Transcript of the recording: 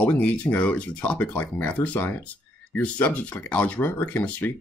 All we need to know is your topic like math or science, your subjects like algebra or chemistry,